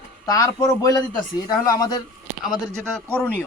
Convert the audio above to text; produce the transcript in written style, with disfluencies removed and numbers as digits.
তারপরও বইলা দিতেছি, এটা হলো আমাদের যেটা করণীয়।